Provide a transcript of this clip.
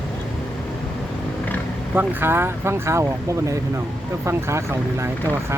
ฝั่งขาออกบ่ปานใดพี่น้อง แต่ฝั่งขาเข้านี่หลาย แต่ว่าขา